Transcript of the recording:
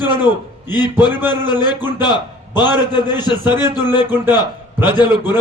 ఈ పొలిమేరలు లేకుండా, భారతదేశ సరిహద్దులు లేకుండా ప్రజలు గుణ.